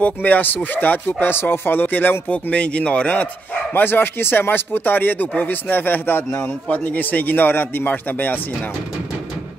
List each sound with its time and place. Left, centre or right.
0.0 s speech: left
3.7 s speech: left